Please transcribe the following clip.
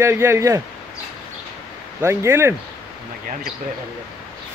Gel gel gel. Lan gelin. Bunlar gelmeyecek buraya kadar.